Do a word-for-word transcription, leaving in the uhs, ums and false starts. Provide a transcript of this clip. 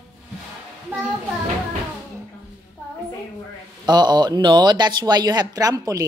Kasi we're Oo, no, that's why you have trampoline.